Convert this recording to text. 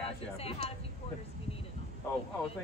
I was gonna say I had a few quarters if you needed them. Oh, thank.